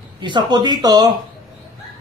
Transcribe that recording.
Isa po dito,